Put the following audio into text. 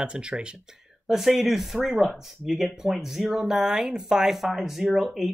Concentration. Let's say you do 3 runs. You get 0.0955084.